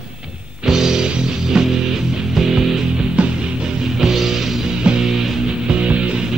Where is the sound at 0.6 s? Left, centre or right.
Centre.